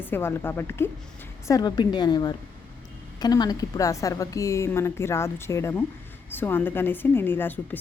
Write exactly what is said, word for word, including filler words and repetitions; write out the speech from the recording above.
చేసేవాళ్ళు కాబట్టి సర్వపిండి అనేవారు. కానీ మనకి ఇప్పుడు ఆ సర్వకి మనకి రాదు చేయడము. సో అందుకనేసి నేను ఇలా చూపిస్తాను.